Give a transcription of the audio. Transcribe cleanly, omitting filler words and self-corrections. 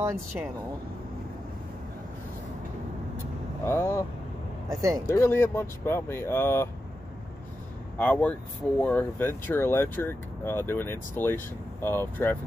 Channel. I think. There really ain't much about me. I work for Venture Electric, doing installation of traffic